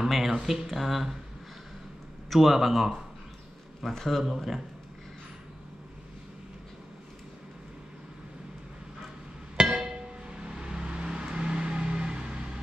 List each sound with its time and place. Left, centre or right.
0.0 s speech: centre
2.2 s speech: centre
9.6 s music: centre
10.4 s vehicle: right